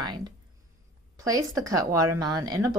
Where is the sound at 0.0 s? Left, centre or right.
Centre.